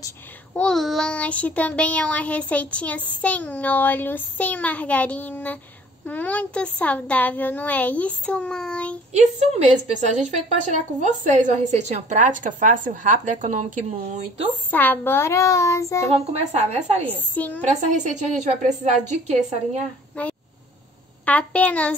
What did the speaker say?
O lanche também é uma receitinha sem óleo, sem margarina, muito saudável, não é isso, mãe? Isso mesmo, pessoal. A gente vai compartilhar com vocês uma receitinha prática, fácil, rápida, econômica e muito saborosa. Então vamos começar, né, Sarinha? Sim. Para essa receitinha a gente vai precisar de quê, Sarinha? Apenas